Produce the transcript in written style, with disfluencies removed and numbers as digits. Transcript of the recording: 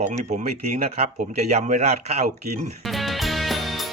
ป๋องนี่ผมไม่ทิ้งนะครับ ผมจะยำไว้ราดข้าวกิน